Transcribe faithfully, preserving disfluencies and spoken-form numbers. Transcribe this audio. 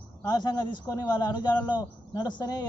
ఆదర్శంగా తీసుకొని వాళ్ళ అడుగుజాడల్లో నడుస్తూనే.